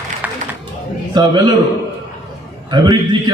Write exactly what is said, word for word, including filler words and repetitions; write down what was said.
ತಾವೆಲ್ಲರೂ ಅಭಿವೃದ್ಧಿ.